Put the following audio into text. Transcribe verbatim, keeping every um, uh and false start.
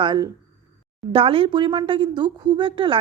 ডাল। ডালের পরিমাণটা কিন্তু খুব একটা।